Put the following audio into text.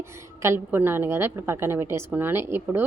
కలుపుకున్నాను కదా, ఇప్పుడు పక్కన పెట్టేసుకున్నాను. ఇప్పుడు.